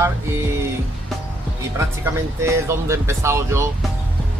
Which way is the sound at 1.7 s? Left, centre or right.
Centre.